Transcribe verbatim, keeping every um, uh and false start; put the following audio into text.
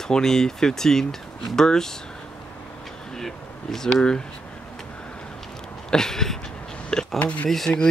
twenty fifteen Burst. Yeah. Yes, sir. I'm basically.